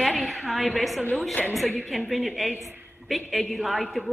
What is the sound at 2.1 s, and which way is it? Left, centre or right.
A woman's voice, centre.